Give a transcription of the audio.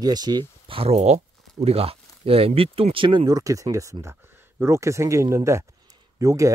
이것이 바로 우리가 밑둥치는 이렇게 생겼습니다. 이렇게 생겨 있는데 요게